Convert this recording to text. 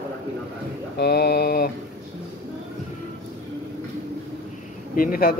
Oh. Ini satu.